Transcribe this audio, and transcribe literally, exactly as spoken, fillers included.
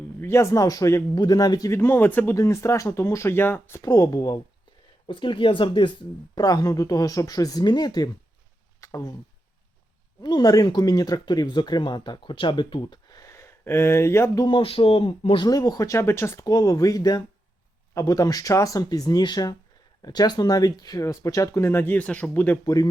Я знав, що як буде навіть і відмова, це буде не страшно, тому що я спробував. Оскільки я завжди прагну до того, щоб щось змінити, в- ну, на ринку міні-тракторів, зокрема, так, хоча би тут. Е, я думав, що, можливо, хоча б частково вийде, або там з часом пізніше. Чесно, навіть е, спочатку не надіявся, що буде порівняно.